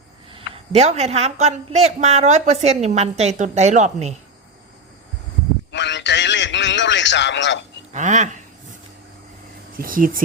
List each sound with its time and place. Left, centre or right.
0.3 s speech: right
5.7 s a sound: left
7.9 s speech: right
9.7 s speech: right